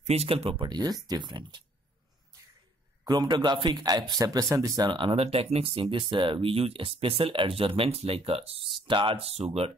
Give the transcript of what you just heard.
Physical property is different. Chromatographic separation, this is another techniques. In this we use a special adsorbents like starch, sugar